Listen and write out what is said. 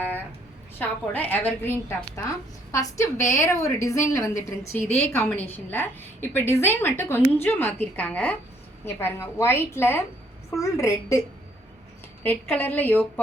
ஷாப்போட evergreen top தான். First வேறு ஒரு டிசைனில் வந்துட்டு இருந்துச்சு இதே காம்பினேஷனில். இப்போ டிசைன் மட்டும் கொஞ்சம் மாற்றிருக்காங்க. இங்கே பாருங்கள், ஒயிட்டில் full red, red கலரில் யோக்.